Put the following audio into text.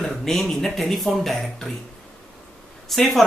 Name in a telephone directory. Say for